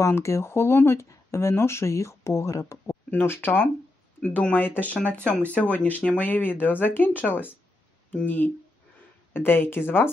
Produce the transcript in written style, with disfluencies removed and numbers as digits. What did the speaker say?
Банки охолонуть, виношу їх в погреб. Ну що, думаєте, що на цьому сьогоднішнє моє відео закінчилось? Ні. Деякі з вас